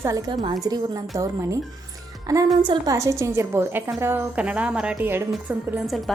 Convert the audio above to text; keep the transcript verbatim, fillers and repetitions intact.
ಸಾಲಕ್ಕೆ ಮಾಂಜ್ರಿ ಊರು ನನ್ನ ತವ್ರ ಮನೆ. ನಾನು ಒಂದು ಸ್ವಲ್ಪ ಭಾಷೆ ಚೇಂಜ್ ಇರ್ಬೋದು, ಯಾಕಂದ್ರೆ ಕನ್ನಡ ಮರಾಠಿ ಎರಡು ಮಿಕ್ಸ್ ಅಂದ್ಕೂಡ್ಲೆ ಒಂದು ಸ್ವಲ್ಪ.